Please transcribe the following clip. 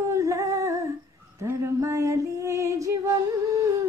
तर मायाले जीवन।